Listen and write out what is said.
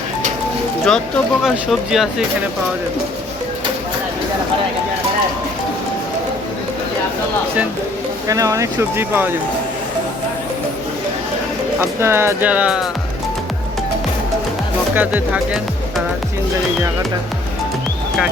যত প্রকার সবজি আছে এখানে পাওয়া যাবে। এখানে অনেক সবজি পাওয়া যাবে। আপনারা যারা মক্কাতে থাকেন তারা চিনবেন এই জায়গাটা।